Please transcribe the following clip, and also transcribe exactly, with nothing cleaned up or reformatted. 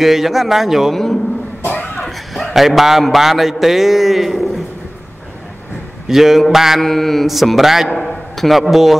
គេអញ្ចឹងណាញោម។ ហើយបើមិនបានអីទេ យើងបានសម្រេចបួស។